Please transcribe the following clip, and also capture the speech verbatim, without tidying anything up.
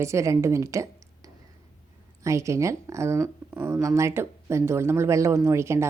വെച്ച് രണ്ട് മിനിറ്റ് ആയിക്കഴിഞ്ഞാൽ അത് നന്നായിട്ട് വെന്തോളും. നമ്മൾ വെള്ളമൊന്നും ഒഴിക്കേണ്ട.